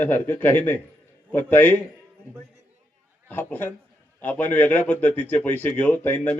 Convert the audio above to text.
सारखं काही नाही. पण ताई, आपण वेगळ्या पद्धतीचे पैसे घेऊ. ताईंना.